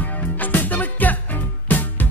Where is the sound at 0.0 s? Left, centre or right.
Left.